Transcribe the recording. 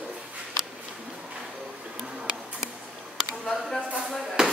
Vamos lá tirar as partes legais.